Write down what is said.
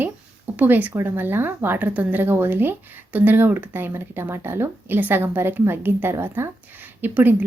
ఉప్పు వేసుకోవడం వల్ల వాటర్ తొందరగా వదిలి తొందరగా ఉడుకుతాయి మనకి టమాటాలు. ఇలా సగం వరకు మగ్గిన తర్వాత ఇప్పుడు ఇందులో